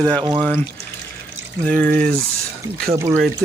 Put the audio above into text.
That one. There is a couple right